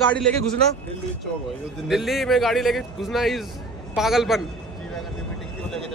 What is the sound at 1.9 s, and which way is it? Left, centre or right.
Speech, centre.